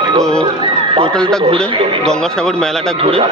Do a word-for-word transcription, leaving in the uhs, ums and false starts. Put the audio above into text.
তো টোটালটা ঘুরে, গঙ্গাসাগর মেলাটা ঘুরে।